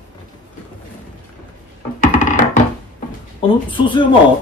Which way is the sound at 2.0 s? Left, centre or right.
Left.